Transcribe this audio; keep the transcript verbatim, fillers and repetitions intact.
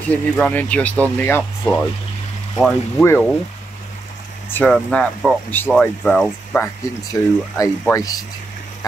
Continue running just on the upflow. I will turn that bottom slide valve back into a waste.